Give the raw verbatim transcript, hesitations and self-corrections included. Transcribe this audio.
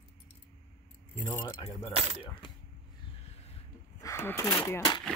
You know what? I got a better idea. What's your idea?